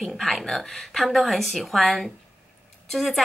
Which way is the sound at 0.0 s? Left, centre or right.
Centre.